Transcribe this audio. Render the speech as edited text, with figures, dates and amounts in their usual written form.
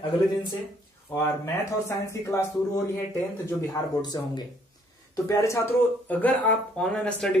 अगले दिन से, और मैथ और साइंस की क्लास शुरू हो रही है 10th, जो बिहार बोर्ड से होंगे। तो प्यारे छात्रों, अगर आप ऑनलाइन स्टडी